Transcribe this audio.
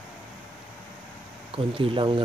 Konti lang.